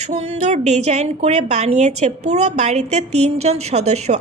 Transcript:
সুন্দর ডিজাইন করে বানিয়েছে। পুরো বাড়িতে তিনজন সদস্য।